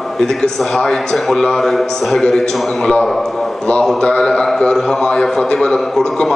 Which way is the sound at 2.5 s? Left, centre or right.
Centre.